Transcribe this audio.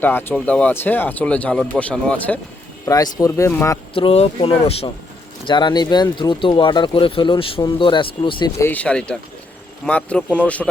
আঁচল দেওয়া আছে, আঁচলে ঝালট বসানো আছে। প্রাইস পড়বে মাত্র 1500। যারা নেবেন দ্রুত অর্ডার করে ফেলুন সুন্দর এক্সক্লুসিভ এই শাড়িটা, মাত্র 1500।